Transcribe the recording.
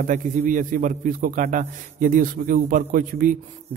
है। किसी भी ऐसी वर्कपीस को काटा, यदि उसके ऊपर कुछ भी